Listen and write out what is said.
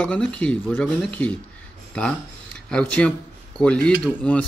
Jogando aqui, vou jogando aqui, tá? Aí eu tinha colhido umas